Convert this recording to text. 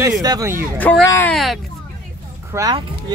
It's definitely you, bro. Correct! Crack?